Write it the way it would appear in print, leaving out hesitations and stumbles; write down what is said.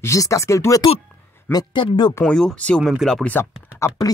Jiskaske l touye tout. Men tèt de pon yo, se yo menm ke lapolis ap plis.